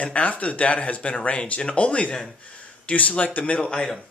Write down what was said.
And after the data has been arranged, and only then, do you select the middle item.